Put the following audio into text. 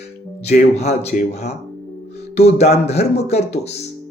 जेव्हा जेव्हा तू दानधर्म करतोस.